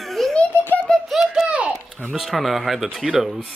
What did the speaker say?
You need to get the ticket. I'm just trying to hide the Tito's.